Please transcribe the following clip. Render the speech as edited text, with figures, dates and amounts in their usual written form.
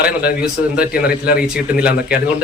പറയുന്നുണ്ട് വ്യൂസ് എന്താ പറ്റിയെന്ന് അറിയത്തില്ല, റീച്ച് കിട്ടുന്നില്ല എന്നൊക്കെ. അതുകൊണ്ട്.